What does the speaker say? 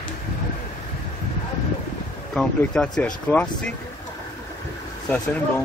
Комплектатсияш классик. Состояние.